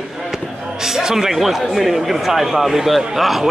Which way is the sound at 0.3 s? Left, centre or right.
Centre.